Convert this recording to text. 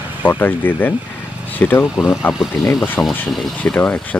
Potash দিয়ে দেন, সেটাও কোনো আপত্তি নেই বা সমস্যা নেই, সেটাও একসাথে।